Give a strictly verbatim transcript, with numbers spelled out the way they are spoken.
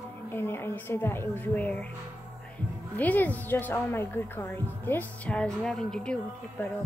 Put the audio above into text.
And I said that it was rare. This is just all my good cards. This has nothing to do with it, but.